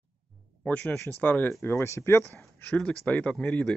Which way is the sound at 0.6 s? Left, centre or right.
Left.